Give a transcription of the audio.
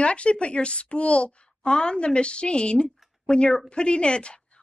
You actually put your spool on the machine. When you're putting it